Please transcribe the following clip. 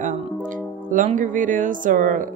longer videos or